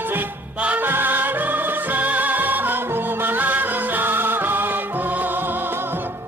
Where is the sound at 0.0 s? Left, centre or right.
Right.